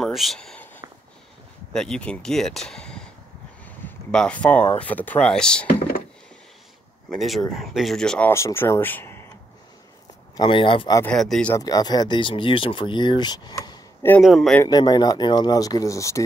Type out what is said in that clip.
That you can get by far for the price. I mean, these are just awesome trimmers. I mean, I've had these, I've had these and used them for years, and they may not, you know, they're not as good as a steel.